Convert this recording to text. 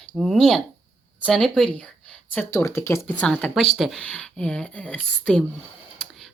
Ні, це не пиріг, це тортик. Я спеціально так, бачите, з тим.